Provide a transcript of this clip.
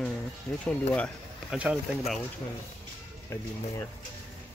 Which one do I'm trying to think about which one might be more.